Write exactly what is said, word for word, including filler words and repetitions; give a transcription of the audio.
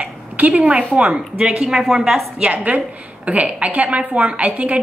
Keeping my form. Did I keep my form best? Yeah, good? Okay, I kept my form. I think I